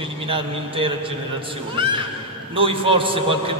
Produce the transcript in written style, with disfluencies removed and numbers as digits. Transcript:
Eliminare un'intera generazione. Noi forse qualche